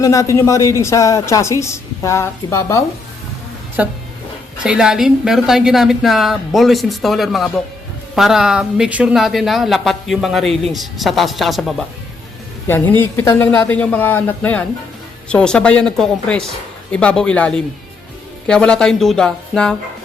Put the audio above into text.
Na natin yung mga railing sa chassis, sa ibabaw, sa ilalim. Meron tayong ginamit na ballrest installer, mga bok, para make sure natin na lapat yung mga railings sa taas tsaka sa baba. Yan, hinihigpitan lang natin yung mga nut na yan. So sabay yan nagko-compress, ibabaw, ilalim. Kaya wala tayong duda na.